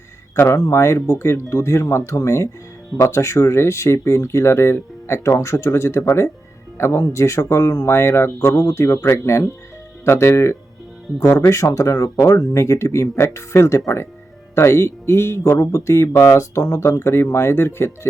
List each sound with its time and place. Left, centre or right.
0.3 s speech: left